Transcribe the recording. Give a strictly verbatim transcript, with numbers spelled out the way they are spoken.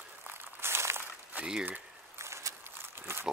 Deer. That